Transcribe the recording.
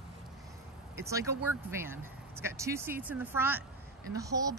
It's like a work van. It's got two seats in the front and the whole